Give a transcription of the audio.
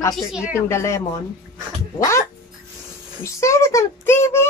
After eating the lemon. What? You said it on TV?